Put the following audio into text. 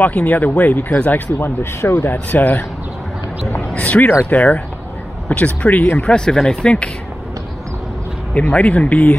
Walking the other way because I actually wanted to show that street art there, which is pretty impressive, and I think it might even be